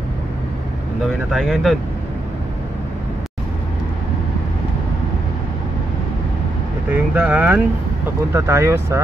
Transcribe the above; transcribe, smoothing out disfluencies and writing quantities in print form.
On the way na tayo ngayon doon. Ito yung daan, papunta tayo sa